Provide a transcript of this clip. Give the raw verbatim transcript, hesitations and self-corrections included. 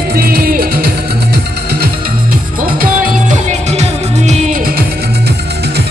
ମୋ ପାଇଁ।